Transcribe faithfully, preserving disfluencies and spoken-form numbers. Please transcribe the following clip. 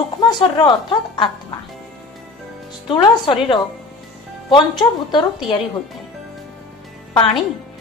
ସୂକ୍ଷ୍ମ ଶରୀର ଅର୍ଥାତ୍ ଆତ୍ମା। ସ୍ଥୂଳ ଶରୀର ପଞ୍ଚଭୂତରୁ ତିଆରି ହୋଇଥାଏ। ପାଣି।